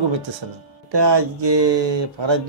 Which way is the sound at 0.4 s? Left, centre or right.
Right.